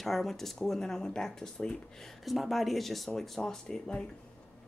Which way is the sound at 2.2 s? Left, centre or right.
Centre.